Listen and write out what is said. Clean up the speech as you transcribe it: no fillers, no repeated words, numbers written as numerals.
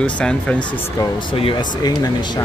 San Francisco. So USA na ni siya.